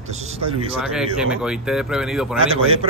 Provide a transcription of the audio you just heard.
Eso se te olvidó. Que me cogiste desprevenido por Ah, te cogí.